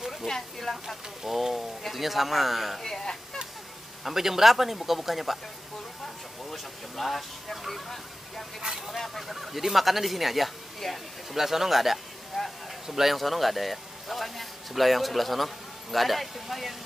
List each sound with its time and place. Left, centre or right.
0.3 s speech: centre
0.8 s speech: centre
2.8 s speech: centre
4.0 s speech: centre
6.5 s speech: centre
8.7 s speech: centre
11.3 s speech: centre
12.3 s a sound: centre
12.8 s speech: centre
13.1 s speech: centre